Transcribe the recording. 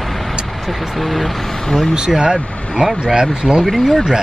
Took us long enough. Well, you see, my drive is longer than your drive.